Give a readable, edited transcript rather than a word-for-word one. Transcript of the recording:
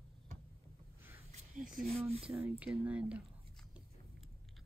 だってのんちゃんいけないんだもん。